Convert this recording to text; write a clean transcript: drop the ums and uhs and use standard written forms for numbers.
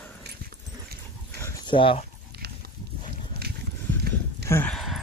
So.